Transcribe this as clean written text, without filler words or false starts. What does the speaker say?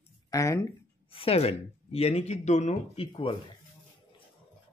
and 7, यानी कि दोनों इक्वल है।